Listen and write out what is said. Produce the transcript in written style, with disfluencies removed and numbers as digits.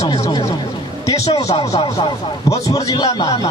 त्यसो हुँदा भोजपुर जिल्लामा।